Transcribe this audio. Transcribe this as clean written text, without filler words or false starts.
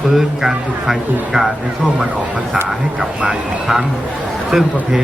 ฟื้นการจุดไฟตูมกาในช่วงวันออกพรรษาให้กลับมาอีกครั้ง ซึ่งประเพ